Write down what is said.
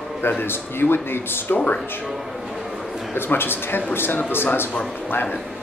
That is, you would need storage as much as 10% of the size of our planet.